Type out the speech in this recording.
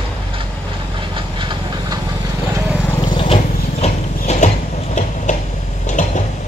(no speech)